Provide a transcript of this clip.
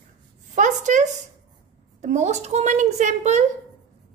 First is the most common example.